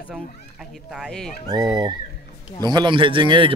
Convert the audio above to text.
Jong ahi tai. Oh. Lunghalam lheh jing e.